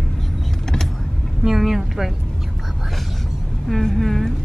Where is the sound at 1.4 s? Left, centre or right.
Centre.